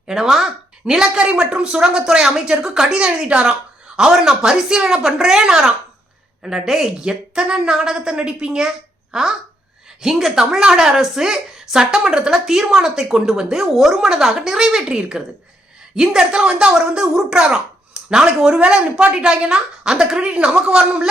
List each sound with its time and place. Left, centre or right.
0.1 s a woman's voice: centre